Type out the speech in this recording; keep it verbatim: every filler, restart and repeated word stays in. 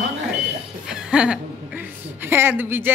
ବିଜୟ।